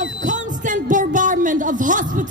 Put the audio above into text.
Constant bombardment of hospitals.